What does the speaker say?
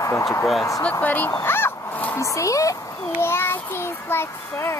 Bunch of grass. Look, buddy. Oh! You see it? Yeah, I see his black fur.